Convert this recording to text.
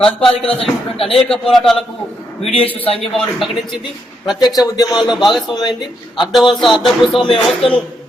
ప్రాతిపాదికన జరిగినటువంటి అనేక పోరాటాలకు పీడిఎస్ సంఘీభావాన్ని ప్రకటించింది. ప్రత్యక్ష ఉద్యమాల్లో భాగస్వామ్యమైంది. అర్ధవలస అర్ధ భూస్వామ్య వ్యవస్థను